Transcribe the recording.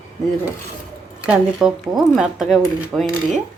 ఇదిగో కందిపప్పు మెత్తగా ఉడికిపోయింది.